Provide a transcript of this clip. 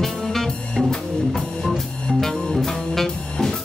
(no speech)